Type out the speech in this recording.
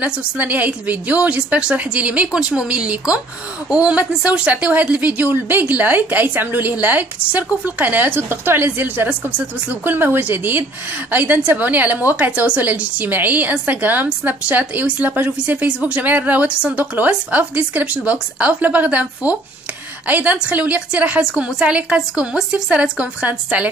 وصلنا لنهاية الفيديو، j'espère الشرح ديالي ما يكونش ممل لكم، وما تنساوش تعطيو هذا الفيديو ال big like، اي تعملوا ليه like، تشتركوا في القناة وتضغطوا على زر الجرس comme ça توصلوا بكل ما هو جديد. أيضا تابعوني على مواقع التواصل الاجتماعي، انستغرام، سناب شات، et aussi la page officielle فيسبوك. جميع الروابط في صندوق الوصف أو في description box أو في la barre d'infos. أيضا تخلوا لي اقتراحاتكم وتعليقاتكم واستفساراتكم في خانه التعليق.